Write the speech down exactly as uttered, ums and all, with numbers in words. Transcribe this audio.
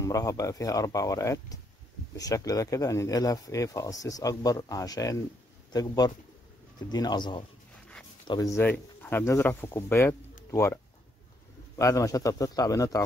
عمرها بقى فيها أربع ورقات بالشكل ده كده. ننقلها في إيه، في قصيص أكبر عشان تكبر تدينا أزهار. طب إزاي؟ إحنا بنزرع في كوبايات ورق، بعد ما الشتلة بتطلع بنقطع.